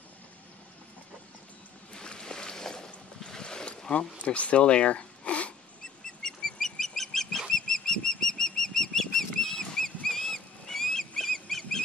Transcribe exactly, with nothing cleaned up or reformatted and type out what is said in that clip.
Well, they're still there.